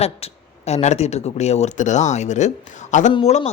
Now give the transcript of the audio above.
நடத்திட்டு இருக்கக்கூடிய ஒருத்தர் தான் இவர். அதன் மூலம்.